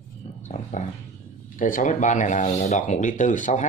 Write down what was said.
6m3. Cây 6m3 này là đọt 1 ly 4 6H.